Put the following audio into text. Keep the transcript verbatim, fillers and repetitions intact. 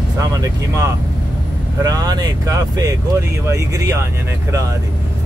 Samo nek ima hrane, kafe, goriva i grijanje nek radi.